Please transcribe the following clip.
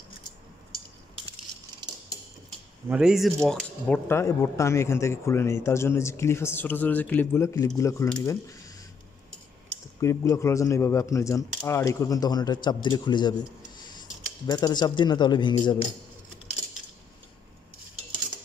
আমার এই যে বোর্ডটা, এই বোর্ডটা আমি এখান থেকে খুলে নিই। তার জন্য যে ক্লিপ আছে, ছোটো ছোটো যে ক্লিপগুলো খুলে নেবেন। তো ক্লিপগুলো খোলার জন্য এভাবে আপনি যান আড়াআড়ি করবেন, তখন এটা চাপ দিলে খুলে যাবে। বেতারে চাপ দিন না, তাহলে ভেঙে যাবে।